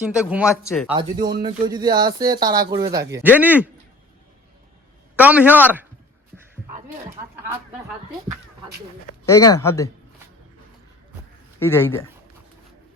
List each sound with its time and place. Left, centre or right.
0.0 s a man's voice: centre
1.3 s a man's voice: centre
5.1 s a man's voice: centre
9.2 s speech: centre
11.6 s speech: centre